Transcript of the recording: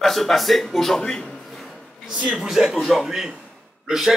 Va se passer aujourd'hui. Si vous êtes aujourd'hui le chef